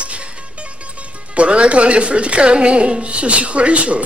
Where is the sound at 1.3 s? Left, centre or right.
Right.